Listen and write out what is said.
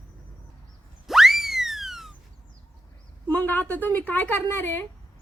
मग आता तुम्ही काय करणार आहे?